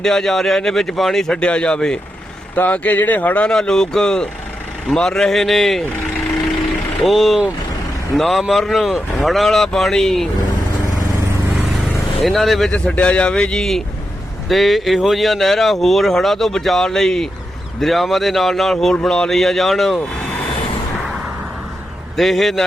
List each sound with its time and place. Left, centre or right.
0.0 s speech: centre
7.0 s speech: centre
12.2 s speech: centre
12.7 s speech: centre
22.1 s speech: centre